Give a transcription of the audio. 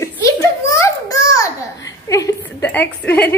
It was good. It's the experiment.